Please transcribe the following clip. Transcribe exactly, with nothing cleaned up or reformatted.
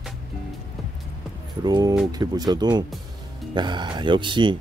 이렇게 보셔도 야, 역시.